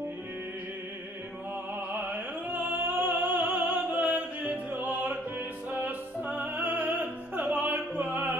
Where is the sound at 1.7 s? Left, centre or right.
Right.